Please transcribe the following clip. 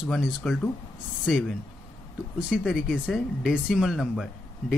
1 equal to 7। तो उसी तरीके से डेसिमल नंबर।